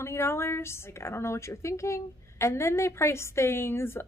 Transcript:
$20. Like, I don't know what you're thinking. And then they price things.